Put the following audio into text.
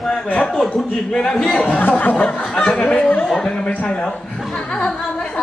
มากเลย เขาตรวจคุณหญิงเลยนะพี่ อ่ะถ้างั้นไม่ใช่แล้ว อาร์มรักษา